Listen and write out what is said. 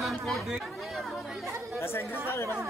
Bahasa Inggris ada bahasa.